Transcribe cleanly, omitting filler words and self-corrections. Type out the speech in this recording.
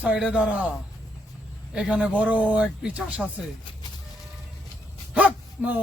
সাইডে দাঁড়া, এখানে বড় এক পিচাস আছে। হক।